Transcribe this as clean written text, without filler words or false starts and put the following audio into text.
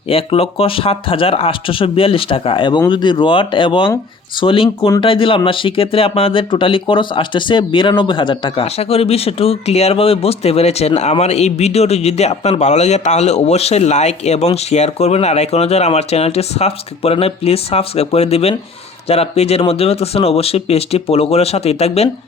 1,07,842 টাকা। এবং যদি রড এবং সোলিং কোনটাই দিলাম না, সেক্ষেত্রে আপনাদের টোটালি খরচ আসতেছে 92,000 টাকা। আশা করি বিষয়টুকু ক্লিয়ারভাবে বুঝতে পেরেছেন। আমার এই ভিডিওটি যদি আপনার ভালো লাগে তাহলে অবশ্যই লাইক এবং শেয়ার করবেন। আর এখনও যারা আমার চ্যানেলটি সাবস্ক্রাইব করে নাই, প্লিজ সাবস্ক্রাইব করে দেবেন। যারা পেজের মাধ্যমে দেখতেছেন অবশ্যই পেজটি ফলো করে সাথেই থাকবেন।